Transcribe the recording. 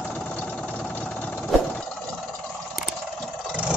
(no speech)